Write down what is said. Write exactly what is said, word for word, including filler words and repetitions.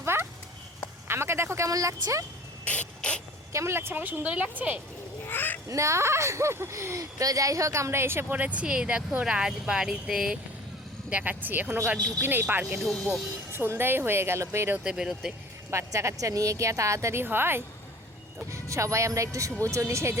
বাবা, আমাকে দেখো কেমন লাগছে, কেমন লাগছে আমাকে? সুন্দরী লাগছে না? তো যাই হোক, আমরা এসে পড়েছি। এই দেখো রাজবাড়িতে দেখাচ্ছি, এখনো ঢুকি নেই পার্কে, ঢুকবো। সন্ধ্যায় হয়ে গেল বেরোতে বেরোতে, বাচ্চা কাচ্চা নিয়ে কি আর তাড়াতাড়ি হয়? তো সবাই আমরা একটু সুবচনী সেজে।